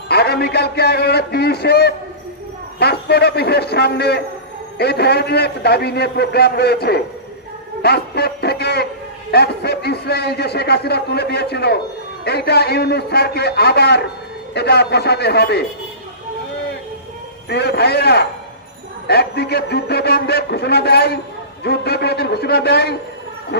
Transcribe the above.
আগামীকালকে 11:30-এ পাসপোর্ট অফিসের সামনে এই ধরনের এক দাবি নিয়ে প্রোগ্রাম রয়েছে। পাসপোর্ট থেকে অ্যাকসেপ্ট ইসরায়েল যে শেখ হাসিনা তুলে দিয়েছিল, এইটা ইউনূস স্যারকে আবার এটা বসাতে হবে। প্রিয় ভাইয়েরা, একদিকে যুদ্ধ বন্ধের ঘোষণা দেয়, যুদ্ধবিরতির ঘোষণা দেয়।